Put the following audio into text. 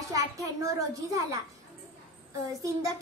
1898 रोजी झाला. सिंद.